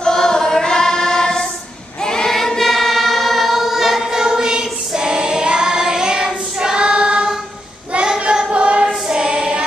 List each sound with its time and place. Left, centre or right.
0.0 s choir: centre
4.2 s singing: centre
7.9 s choir: right
9.0 s choir: centre